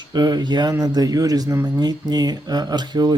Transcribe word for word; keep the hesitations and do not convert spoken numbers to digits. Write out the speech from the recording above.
Я надаю різноманітні археологічні.